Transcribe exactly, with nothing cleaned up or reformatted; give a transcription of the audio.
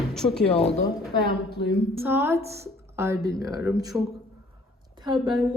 Çok iyi oldu. Bayağı mutluyum. Saat, ay bilmiyorum, çok tembel.